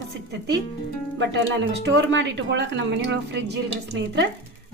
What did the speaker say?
ಸಿಗ್ತೈತಿ. ಬಟ್ ನನಗೆ ಸ್ಟೋರ್ ಮಾಡಿ ಇಟ್ಕೊಳಕ್ಕೆ ನಮ್ಮ ಮನೆಯೊಳಗೆ ಫ್ರಿಜ್ ಇಲ್ರಿ ಸ್ನೇಹಿತರೆ.